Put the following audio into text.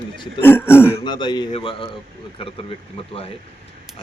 निश्चितच प्रेरणादायी हे खरं तर व्यक्तिमत्व आहे.